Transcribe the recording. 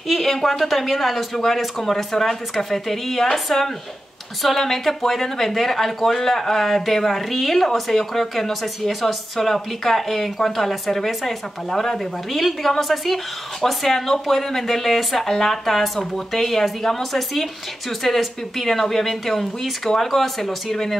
Y en cuanto también a los lugares como restaurantes, cafeterías, solamente pueden vender alcohol de barril, o sea, yo creo que no sé si eso solo aplica en cuanto a la cerveza, esa palabra de barril, digamos así, o sea, no pueden venderles latas o botellas, digamos así. Si ustedes piden obviamente un whisky o algo, se lo sirven en